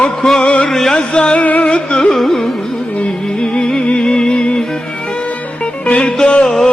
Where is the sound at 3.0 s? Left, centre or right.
Left.